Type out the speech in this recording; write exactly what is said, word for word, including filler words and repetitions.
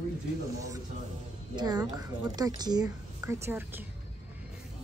Так, вот такие котярки.